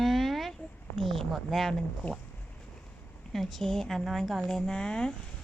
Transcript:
นี่หมดแล้ว1ขวด โอเคอ่ะนอนก่อนเลยนะ